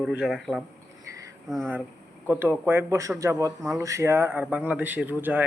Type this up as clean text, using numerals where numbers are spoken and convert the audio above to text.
রোজা রাখলাম। আর গত কয়েক বছর যাবৎ মালয়েশিয়া আর বাংলাদেশের রোজা।